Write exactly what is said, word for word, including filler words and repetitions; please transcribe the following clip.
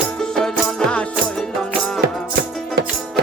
Soil না, soil না।